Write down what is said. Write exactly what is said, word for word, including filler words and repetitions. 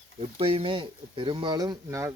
எப்பயுமே பெரும்பாலும்.